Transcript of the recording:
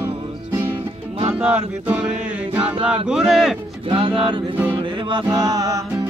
মাথার ভিতরে গাঁজা ঘুরে, গাঁজার ভিতরে মাথা।